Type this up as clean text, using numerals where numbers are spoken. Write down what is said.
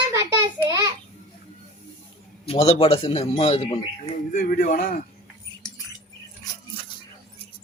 பட்டாசு. மொத படாசுன்னு அம்மா இது பண்ணு. இது வீடியோ வேணா.